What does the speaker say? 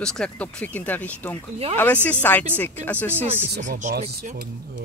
Du hast gesagt, topfig in der Richtung. Ja, aber es ist salzig. Also es ist aber Basis von.